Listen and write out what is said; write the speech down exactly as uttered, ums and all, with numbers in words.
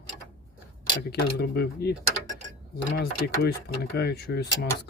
Так як я зробив, і змазати якоюсь проникаючою смазкою.